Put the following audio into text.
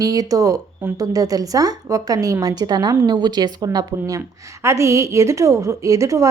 నీతో ఉంటుందో తెలుసా? ఒక్క నీ మంచితనం, నువ్వు చేసుకున్న పుణ్యం. అది ఎదుటి.